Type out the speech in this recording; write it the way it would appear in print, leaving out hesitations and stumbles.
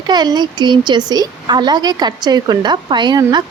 బీరకాయల్ని clean చేసి అలాగే cut చేయకుండా పైన.